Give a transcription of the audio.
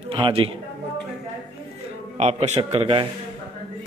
हाँ जी, आपका शक्कर का है।